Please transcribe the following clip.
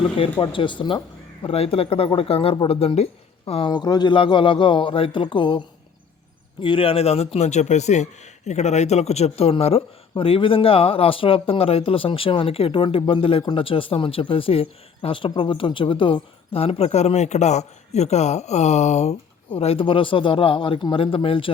ఏర్పాటు చేస్తున్నాం. మరి రైతులు ఎక్కడా కూడా కంగారు పడొద్దండి. ఒకరోజు ఇలాగో అలాగో రైతులకు యూరియా అనేది అందుతుందని చెప్పేసి ఇక్కడ రైతులకు చెప్తూ ఉన్నారు. మరి ఈ విధంగా రాష్ట్ర వ్యాప్తంగా రైతుల సంక్షేమానికి ఎటువంటి ఇబ్బంది లేకుండా చేస్తామని చెప్పేసి రాష్ట్ర ప్రభుత్వం చెబుతూ దాని ప్రకారమే ఇక్కడ ఈ యొక్క రైతు భరోసా ద్వారా వారికి మరింత మేలు.